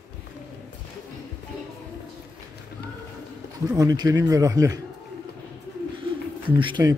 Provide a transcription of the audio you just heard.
Kur'an-ı Kerim ve Rahle. Gümüşten.